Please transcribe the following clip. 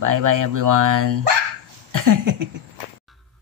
Bye-bye, everyone.